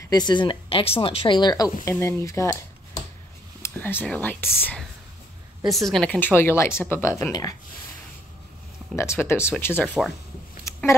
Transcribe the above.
This is an excellent trailer. Oh, and then you've got, is there lights? This is going to control your lights up above in there. That's what those switches are for. But